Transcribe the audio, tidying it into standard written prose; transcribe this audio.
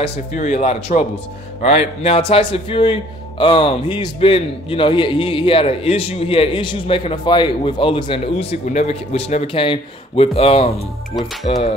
Tyson Fury a lot of troubles. All right. Now, Tyson Fury, he's been, you know, he had an issue. He had issues making a fight with Oleksandr Usyk, which never came with.